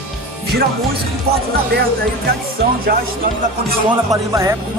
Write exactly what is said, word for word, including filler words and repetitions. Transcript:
Gira Música de portas abertas aí, tradição, já estamos na condição da Paraíba Records.